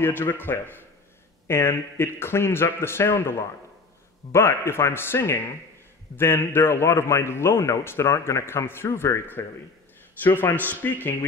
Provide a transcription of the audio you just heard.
The edge of a cliff, and it cleans up the sound a lot. But if I'm singing, then there are a lot of my low notes that aren't going to come through very clearly. So if I'm speaking, we